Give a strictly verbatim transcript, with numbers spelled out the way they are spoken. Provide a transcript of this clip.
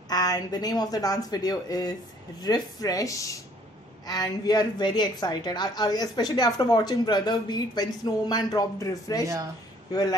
And the name of the dance video is Refresh. And we are very excited, I, I, especially after watching Brother Beat when Snowman dropped Refresh. Yeah. We were like,